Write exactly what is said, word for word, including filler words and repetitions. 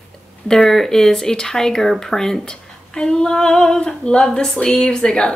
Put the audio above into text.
There is a tiger print. I love, love the sleeves. They got